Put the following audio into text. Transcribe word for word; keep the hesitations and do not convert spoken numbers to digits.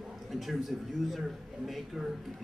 In terms of user, maker,